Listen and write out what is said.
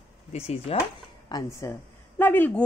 This is your answer. Now we'll go.